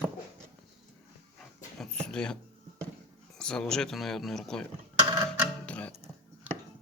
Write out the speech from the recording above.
От сюди заложити, ну, я одною рукою треба.